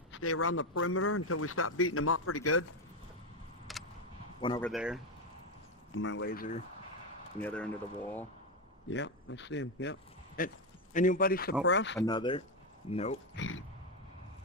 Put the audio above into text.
Stay around the perimeter until we stop beating them up pretty good. One over there. My laser. On the other end of the wall. Yep, I see him. Yep. And anybody suppressed? Oh, another. Nope.